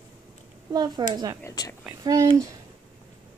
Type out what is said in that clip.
But first, I'm gonna check my friend.